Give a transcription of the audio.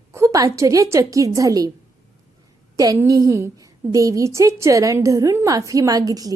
खूप आश्चर्यचकित झाले. त्यांनीही देवीचे चरण धरून माफी मागितली.